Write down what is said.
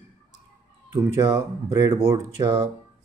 तुमच्या ब्रेडबोर्डच्या.